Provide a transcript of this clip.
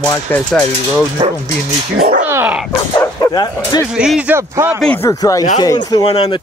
Walk that side of the road and it won't be an issue. Stop! He's a puppy, for Christ's sake. That one's the one on the